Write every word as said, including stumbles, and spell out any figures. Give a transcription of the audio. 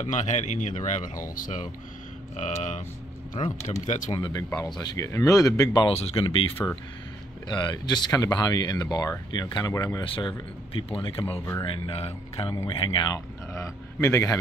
I've not had any of the Rabbit Hole, so uh, I don't know. Tell me if that's one of the big bottles I should get. And really, the big bottles is gonna be for uh, just kind of behind me in the bar, you know, kind of what I'm gonna serve people when they come over, and uh, kind of when we hang out. Uh, I mean, they can have